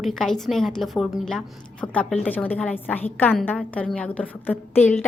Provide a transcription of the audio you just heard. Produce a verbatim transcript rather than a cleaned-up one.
काहीच नाही घातलं फोडणीला, फक्त आपल्याला त्याच्यामध्ये घालायचं आहे कांदा. तर मी अगोदर फक्त तेल.